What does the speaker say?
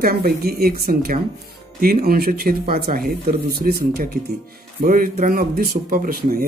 त्यांपैकी एक संख्या 3 अंश छेद 5 आहे, तर दुसरी संख्या किती? बघा मित्रांनो, अगदी सोपा प्रश्न आहे.